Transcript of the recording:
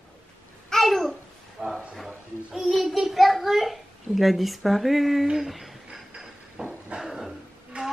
Allô? Il est disparu. Il a disparu.